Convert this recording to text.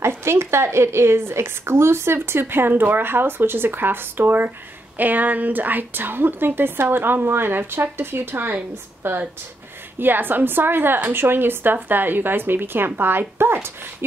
I think that it is exclusive to Pandora House, which is a craft store, and I don't think they sell it online. I've checked a few times, but yeah, so I'm sorry that I'm showing you stuff that you guys maybe can't buy, but you